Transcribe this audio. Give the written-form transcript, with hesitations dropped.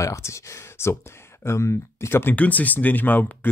So, ich glaube, den günstigsten, den ich mal